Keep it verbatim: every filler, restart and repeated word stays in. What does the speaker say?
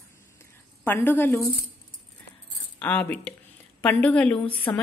పండుగలు ఆబిట్ పండుగలు సమ.